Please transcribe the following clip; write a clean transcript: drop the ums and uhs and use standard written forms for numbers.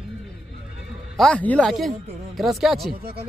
Ha, yili aka. Kraskachi.